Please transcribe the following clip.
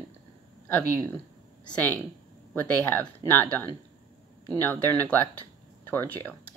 Of you saying what they have not done, you know, their neglect towards you.